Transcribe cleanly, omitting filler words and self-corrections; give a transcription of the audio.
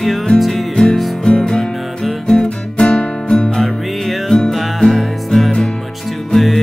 Your tears for another. I realize that I'm much too late.